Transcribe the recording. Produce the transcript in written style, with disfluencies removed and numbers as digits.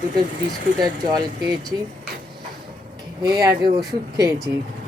দুটো বিস্কুট আর জল খেয়েছি, খেয়ে আগে ওষুধ খেয়েছি।